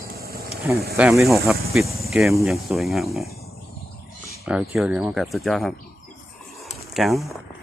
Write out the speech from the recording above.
แต้มที่6ครับ ปิดเกมอย่างสวยงามเลย เอาเคียวเหลียงมากัดสุดยอดครับ แก้ว